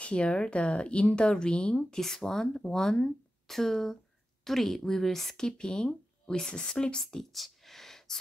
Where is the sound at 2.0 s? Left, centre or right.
Centre.